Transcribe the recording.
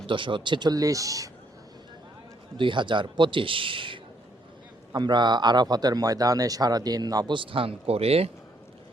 1446, 2025। আমরা আরাফাতের ময়দানে সারাদিন অবস্থান করে।